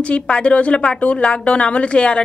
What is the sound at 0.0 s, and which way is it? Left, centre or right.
A woman's voice, left.